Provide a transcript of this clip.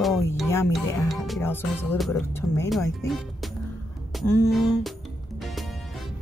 So yummy they are. It also has a little bit of tomato, I think.